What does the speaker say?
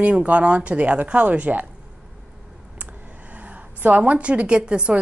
Even gone on to the other colors yet. So I want you to get this sort of